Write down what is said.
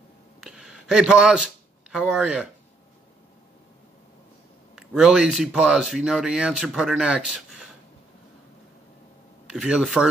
Hey, Pause. How are you? Real easy, pause. If you know the answer, put an X. If you're the first